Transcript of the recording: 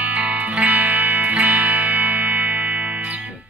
(no speech)